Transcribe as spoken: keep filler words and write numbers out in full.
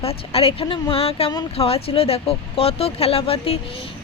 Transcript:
আর এখানে মা কেমন খাওয়াচ্ছিল দেখো, কত খেলাপাতি।